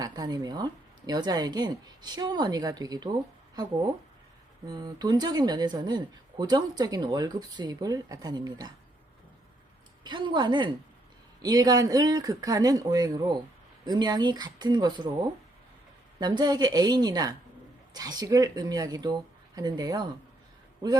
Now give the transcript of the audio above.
나타내며 여자에겐 시어머니가 되기도 하고 돈적인 면에서는 고정적인 월급 수입을 나타냅니다. 편관은 일간을 극하는 오행으로 음양이 같은 것으로 남자에게 애인이나 자식을 의미하기도 하는데요. 우리가